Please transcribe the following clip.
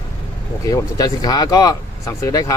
โอเคผมสนใจสินค้าก็สั่งซื้อได้ครับ